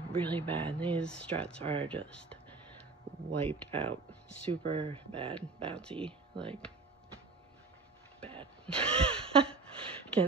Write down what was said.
Really bad. These struts are just wiped out. Super bad. Bouncy. Like, bad. Can't